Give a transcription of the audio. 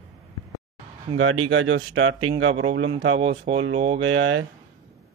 गाड़ी का जो स्टार्टिंग का प्रॉब्लम था वो सॉल्व हो गया है।